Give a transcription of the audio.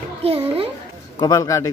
के अरे? कपाल काटेको।